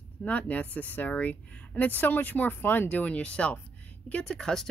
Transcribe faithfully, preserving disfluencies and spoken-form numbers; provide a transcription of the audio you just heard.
Not necessary. And it's so much more fun doing yourself. You get to customize.